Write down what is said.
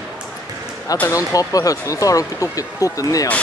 Etter noen tap på høsten så har dere datt ned.